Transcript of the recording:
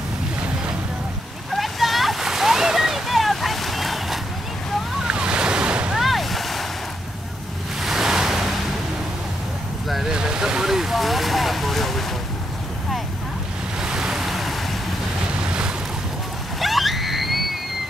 It's like that, when somebody is bullying, somebody always wants to destroy. Right. Huh?